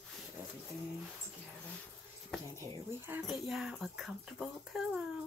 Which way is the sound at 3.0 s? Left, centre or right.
Centre.